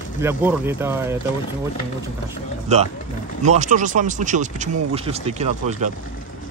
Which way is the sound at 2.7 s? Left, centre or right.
Centre.